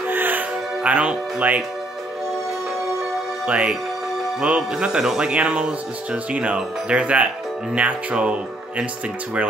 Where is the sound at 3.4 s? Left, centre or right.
Centre.